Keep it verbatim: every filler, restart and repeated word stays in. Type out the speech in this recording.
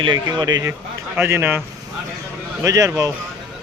લે કેવા રહે છે આજના બજાર ભાવ.